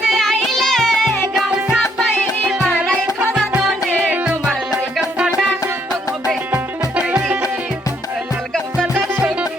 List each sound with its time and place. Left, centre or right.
0.0 s music: centre
5.1 s music: centre
6.5 s music: centre
9.2 s music: centre